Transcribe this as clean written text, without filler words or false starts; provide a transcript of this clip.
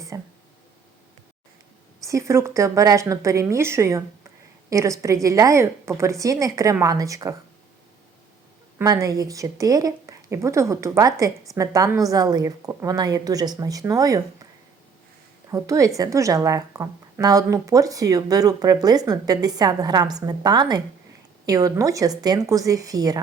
Всі фрукти обережно перемішую і розподіляю по порційних креманочках. У мене їх 4 і буду готувати сметанну заливку. Вона є дуже смачною, готується дуже легко. На одну порцію беру приблизно 50 г сметани і одну частинку зефіра.